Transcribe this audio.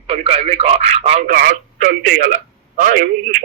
పని ఆమెకు ఆస్తి అంతే ఇలా ఎవరు.